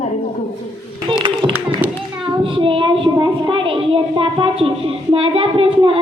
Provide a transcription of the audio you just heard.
माझे नाव श्रेया सुभाष काडे, इयत्ता पाचवी. माझा प्रश्न.